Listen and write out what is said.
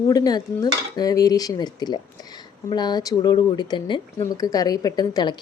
ചൂടിനകത്തുനിന്ന് variation വരത്തില്ല. നമ്മൾ ആ ചൂടോട് കൂടി തന്നെ നമുക്ക് കറി പെട്ടെന്ന് തിളയ്ക്കും.